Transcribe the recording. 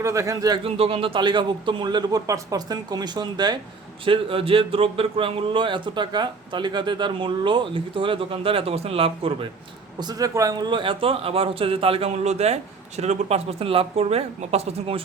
দেখেন যে একজন দোকানদার তালিকাভুক্ত মূল্যের উপর 5% কমিশন দেয়। সে যে দ্রব্যের ক্রয় মূল্য এত টাকা, তালিকাতে তার মূল্য লিখিত হলে দোকানদার এত পার্সেন্ট লাভ করবে। হচ্ছে যে ক্রয় মূল্য এত, আবার হচ্ছে যে তালিকা মূল্য দেয় সেটার উপর 5% লাভ করবে, 5% কমিশন।